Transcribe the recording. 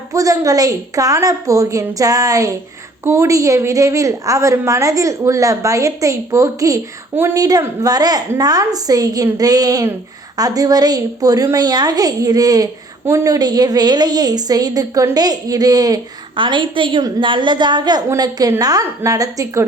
அற்புதங்களை காணப்போகின்றாய். கூடிய விரைவில் அவர் மனதில் உள்ள பயத்தை போக்கி உன்னிடம் வர நான் செய்கின்றேன். அதுவரை பொறுமையாக இரு. உன்னுடைய வேலையை செய்து கொண்டே இரு. அனைத்தையும் நல்லதாக உனக்கு நான் நடத்தி.